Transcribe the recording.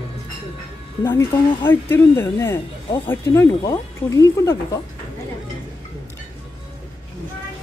何かが入ってるんだよね。あ、入ってないのか？鶏肉だけか。